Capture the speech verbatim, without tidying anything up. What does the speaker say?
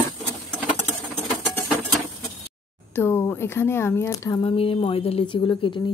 তো এখানে আমি আর ঠাম্মা মিলে ময়দা লেচিগুলো কেটে নিচ্ছি।